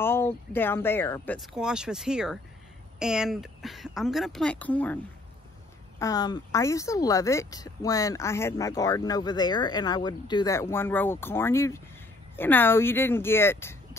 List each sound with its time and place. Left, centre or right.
0.0 s speech: centre